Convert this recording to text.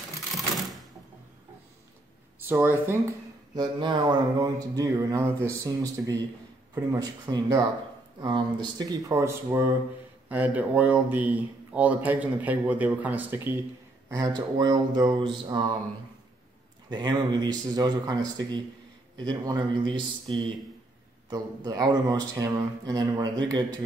So I think that now what I'm going to do, now that this seems to be pretty much cleaned up, the sticky parts were, I had to oil all the pegs in the pegboard, they were kind of sticky. I had to oil those, the hammer releases, those were kind of sticky. I didn't want to release the outermost hammer, and then when I did get to